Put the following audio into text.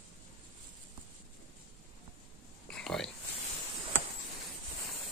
はい。